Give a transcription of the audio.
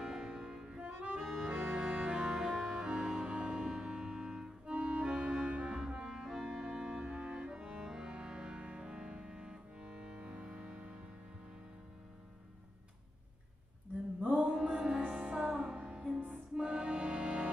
The moment I saw him smile.